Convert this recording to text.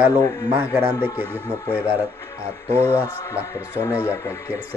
Regalo más grande que Dios nos puede dar a todas las personas y a cualquier ser.